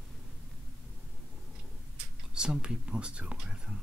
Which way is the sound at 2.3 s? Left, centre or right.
Centre.